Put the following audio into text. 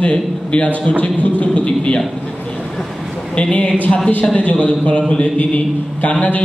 বিরাজ করছে ক্ষুব্ধ প্রতিক্রিয়া। এ নিয়ে এক ছাত্রীর সাথে যোগাযোগ করা হলে তিনি কান্না।